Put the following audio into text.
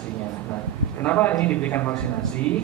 Nah, kenapa ini diberikan vaksinasi?